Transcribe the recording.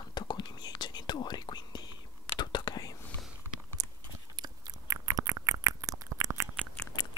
Con i miei genitori, quindi tutto ok.